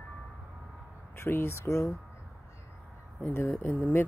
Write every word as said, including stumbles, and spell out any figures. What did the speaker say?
Trees grow in the in the middle.